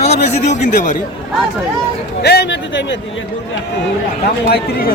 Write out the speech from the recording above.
বেশি দিয়েও কিনতে পারি। দাম 35।